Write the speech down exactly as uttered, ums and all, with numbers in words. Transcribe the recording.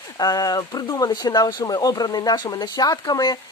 е, придуманий ще нашими, обраний нашими нащадками.